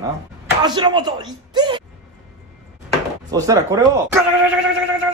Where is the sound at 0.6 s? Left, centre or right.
Centre.